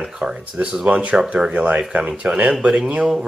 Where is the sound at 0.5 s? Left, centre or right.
Right.